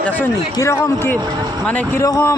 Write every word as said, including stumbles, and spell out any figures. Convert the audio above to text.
দেখছইন নি কিরকম কি মানে কিরকম।